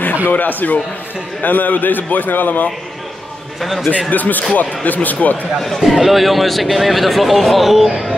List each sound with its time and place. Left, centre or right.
0.3 s a man's voice: left
3.6 s speech: centre
4.1 s speech: left
5.8 s speech: centre